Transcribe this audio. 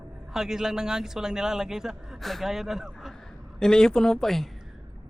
Hagis lang ng hagis, walang nilalagay sa lagayan ano. Iniipon mo pa eh.